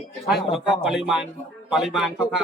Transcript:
ข้าวแล้วก็ปริมาณคร่าวๆ